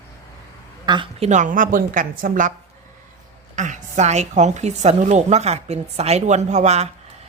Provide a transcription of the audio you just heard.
อ่ะพี่น้องมาเบิ่งกันสำหรับ อ่ะสายของพิษณุโลกเนาะค่ะ เป็นสายด่วนเพราะว่า